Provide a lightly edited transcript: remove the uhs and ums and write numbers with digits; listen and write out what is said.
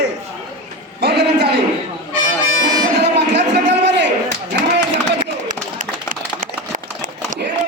బహుకరించాలి. Claps కొట్టాలి మరి. ఘనమైన చప్పట్లు.